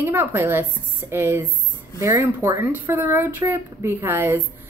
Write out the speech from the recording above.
Thing about playlists is very important for the road trip because